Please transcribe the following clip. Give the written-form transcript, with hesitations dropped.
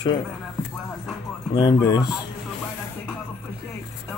Shit. Land base.